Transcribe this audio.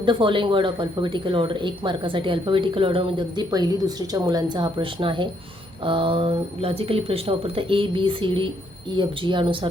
The following word of alphabetical order. 1 मार्कासाठी alphabetical ऑर्डरमध्ये अगदी पहिली दुसरीच्या मुलांचा हा प्रश्न आहे. लॉजिकली प्रश्न वापरता ABCDEFG यानुसार.